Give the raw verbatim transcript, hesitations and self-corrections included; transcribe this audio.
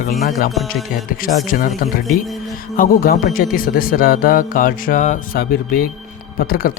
ಗ್ರಾಮ ಪಂಚಾಯಿತಿ ಅಧ್ಯಕ್ಷ ಜನಾರ್ದನ್ ರೆಡ್ಡಿ ಹಾಗೂ ಗ್ರಾಮ ಪಂಚಾಯಿತಿ ಸದಸ್ಯರಾದ ಖಾಜಾ ಸಾಬೀರ್ ಬೇಗ್, ಪತ್ರಕರ್ತ.